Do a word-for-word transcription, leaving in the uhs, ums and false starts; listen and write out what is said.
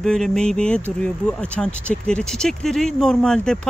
Böyle meyveye duruyor bu açan çiçekleri. Çiçekleri normalde